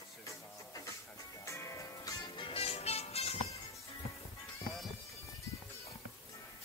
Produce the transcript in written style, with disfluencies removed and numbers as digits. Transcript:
So far, I've counted that.